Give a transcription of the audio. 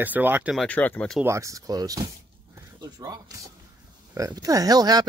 They're locked in my truck and my toolbox is closed. There's rocks. What the hell happened?